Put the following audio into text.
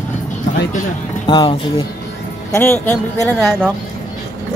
Saka ito na. Ah, sige. Kani pila na, no?